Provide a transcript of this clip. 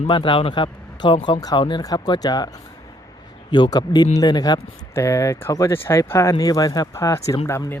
บ้านเรานะครับ ทองของเขาเนี่ยนะครับก็จะ อยู่กับดินเลยนะครับ แต่เขาก็จะใช้ผ้านี้ไว้นะครับ ผ้าสีดำๆเนี่ย